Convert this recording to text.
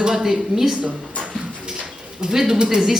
Місто, видобути зі.